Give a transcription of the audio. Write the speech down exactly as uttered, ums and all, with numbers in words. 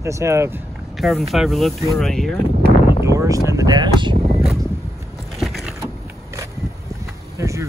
Does have carbon fiber look to it right here, on the doors and the dash. There's your